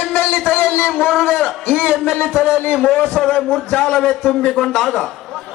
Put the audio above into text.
MLA ತಲೆಯಲ್ಲಿ ಮೋಸದ ಮುರ್ಜಾಲವೇ ತುಂಬಿಕೊಂಡಾಗ.